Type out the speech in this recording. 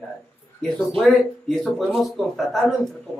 Y eso podemos constatarlo en nuestra comunidad.